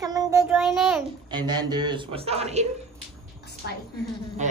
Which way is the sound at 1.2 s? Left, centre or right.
Centre.